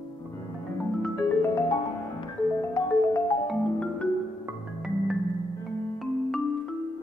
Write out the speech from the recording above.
(no speech)